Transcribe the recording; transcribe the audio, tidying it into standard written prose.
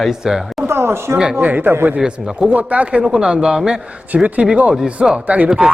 있어요. 좀 더 시원 예, 이따 보여드리겠습니다. 그거 딱 해놓고 난 다음에 집에 TV가 어디 있어? 딱 이렇게.